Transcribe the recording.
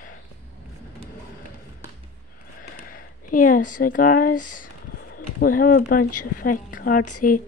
Yeah, so guys, we have a bunch of fake cards here.